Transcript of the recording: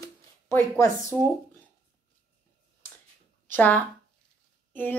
Poi qua su c'ha il